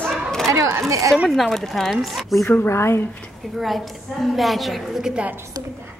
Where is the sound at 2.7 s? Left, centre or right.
Left.